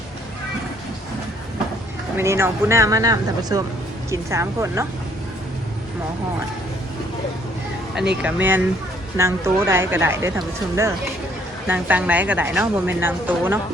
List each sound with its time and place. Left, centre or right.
2.1 s speech: centre
8.2 s a woman's voice: centre